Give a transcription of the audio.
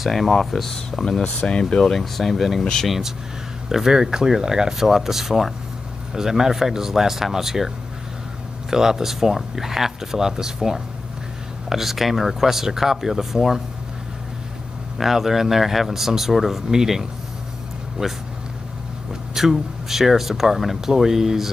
Same office, I'm in the same building, same vending machines. They're very clear that I got to fill out this form. As a matter of fact, this is the last time I was here. Fill out this form. You have to fill out this form. I just came and requested a copy of the form. Now they're in there having some sort of meeting with two sheriff's department employees.